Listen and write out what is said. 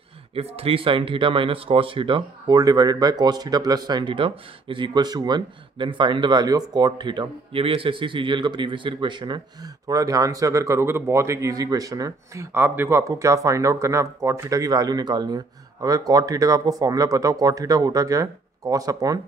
If 3 sin theta minus cos theta whole divided by cos theta plus sin theta is equals to 1, then find the value of cot theta. ये भी SSC CGL का previous year question है। थोड़ा ध्यान से अगर करोगे तो बहुत एक ईजी क्वेश्चन है। आप देखो आपको क्या फाइंड आउट करना है, आपको कॉट थीटा की वैल्यू निकालनी है। अगर कॉट थीटा का आपको फॉर्मूला पता हो, कॉट थीटा होता क्या है, कॉस अपॉन।